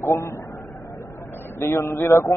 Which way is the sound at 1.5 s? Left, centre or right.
Left.